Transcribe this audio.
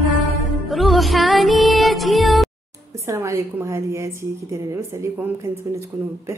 روحانية يوم. السلام عليكم غالياتي، كي دايرين؟ لاباس عليكم؟ كنتمنى تكونوا.